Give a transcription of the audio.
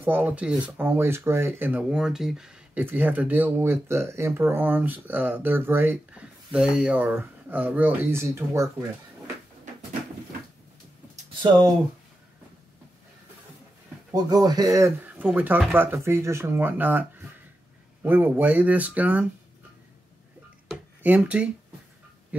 Quality is always great, and the warranty, if you have to deal with the Emperor Arms, they're great. They are real easy to work with. So we'll go ahead, before we talk about the features and whatnot, we will weigh this gun empty.